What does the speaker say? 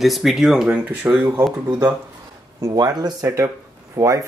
This video I'm going to show you how to do the wireless setup Wi-Fi.